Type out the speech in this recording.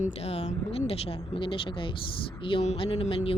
Maganda siya. Maganda siya, guys. Yung ano naman yung